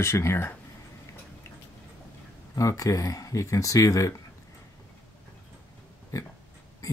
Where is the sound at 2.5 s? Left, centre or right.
Left.